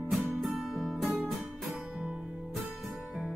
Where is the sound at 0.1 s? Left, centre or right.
Centre.